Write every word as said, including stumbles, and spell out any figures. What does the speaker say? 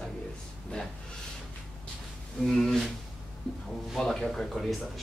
Egész. De mm, ha valaki akar, akkor részletesen.